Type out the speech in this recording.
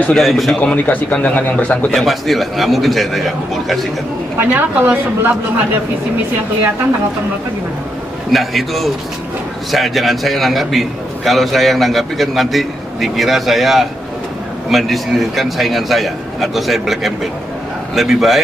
Sudah Ya, dikomunikasikan dengan yang bersangkutan? Ya pastilah, nggak mungkin saya tidak komunikasikan. Pak Nyala, kalau sebelah belum ada visi misi yang kelihatan, tanggapan Bapak gimana? Nah itu jangan saya nanggapi. Kalau saya yang nanggapi kan nanti dikira saya mendiskreditkan saingan saya atau saya black campaign. Lebih baik.